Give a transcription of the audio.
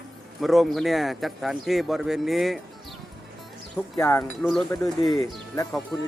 มารวมគ្នាจัดสถานที่บริเวณนี้ ทุกอย่างลุล่วงไปด้วยดี และขอบคุณ